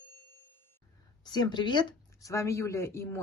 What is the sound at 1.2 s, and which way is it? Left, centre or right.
Speech, centre.